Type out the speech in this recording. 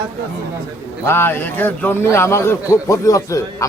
ভাই, একের জন্য আমাদের খুব ক্ষতি হচ্ছে।